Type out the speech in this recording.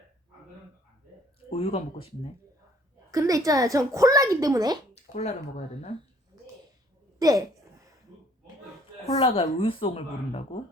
우유가 먹고 싶네. 근데 있잖아요. 전 콜라기 때문에. 콜라를 먹어야 되나? 네. 콜라가 우유송을 부른다고?